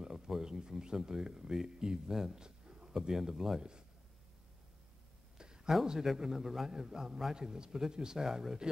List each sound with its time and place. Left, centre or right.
0.0 s speech: centre
5.4 s a sound: centre
5.9 s a man's voice: centre